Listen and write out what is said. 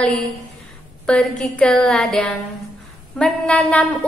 Pergi ke ladang menanam.